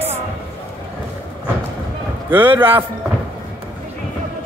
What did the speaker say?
Good, Ralph.